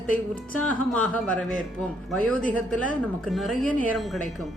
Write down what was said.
உற்சாகமாக வரவேற்போம். வயோதிகத்துல நமக்கு நிறைய நேரம் கிடைக்கும்.